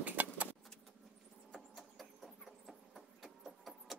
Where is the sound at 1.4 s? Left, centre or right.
Centre.